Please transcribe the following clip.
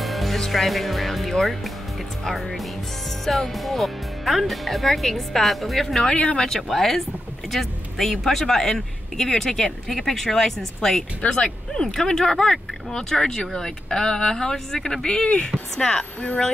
Just driving around York, it's already so cool. Found a parking spot, but we have no idea how much it was. It just, you push a button, they give you a ticket, take a picture of your license plate. There's like, come into our park, we'll charge you. We're like, how much is it gonna be? Snap, we were really